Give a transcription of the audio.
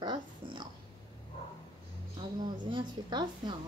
Assim, ó. As mãozinhas ficam assim, ó.